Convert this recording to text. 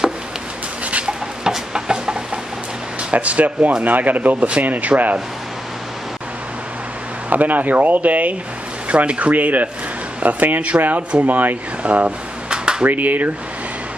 That's step one. Now I got to build the fan and shroud. I've been out here all day trying to create a fan shroud for my radiator.